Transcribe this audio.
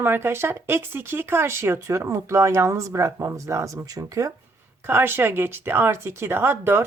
Arkadaşlar, eksi 2'yi karşıya atıyorum. Mutlağı yalnız bırakmamız lazım çünkü. Karşıya geçti. Artı 2 daha 4.